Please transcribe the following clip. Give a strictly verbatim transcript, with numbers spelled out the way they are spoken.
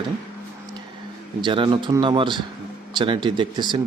যারা নতুন আমার চ্যানেলটি দেখতেছেন।